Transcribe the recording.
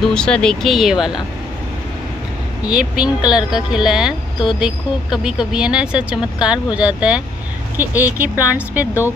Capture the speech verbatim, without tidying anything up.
दूसरा देखिए ये वाला, ये पिंक कलर का खिला है। तो देखो कभी कभी है ना ऐसा चमत्कार हो जाता है कि एक ही प्लांट्स पे दो।